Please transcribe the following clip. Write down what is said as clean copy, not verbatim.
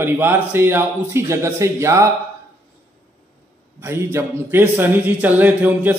परिवार से या उसी जगह से, या भाई जब मुकेश सहनी जी चल रहे थे उनके।